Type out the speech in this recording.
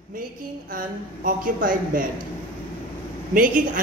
Making an occupied bed. Making